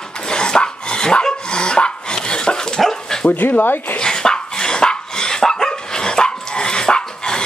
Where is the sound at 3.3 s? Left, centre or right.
Left.